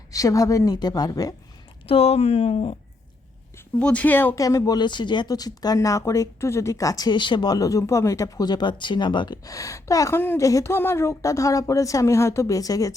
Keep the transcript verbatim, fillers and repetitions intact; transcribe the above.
সেভাবে নিতে পারবে। তো বুঝিয়ে ওকে আমি বলেছি যে এত চিৎকার না করে একটু যদি কাছে এসে বলো, ঝুম্পু আমি এটা খুঁজে পাচ্ছি না বা। তো এখন যেহেতু আমার রোগটা ধরা পড়েছে, আমি হয়তো বেঁচে গেছি।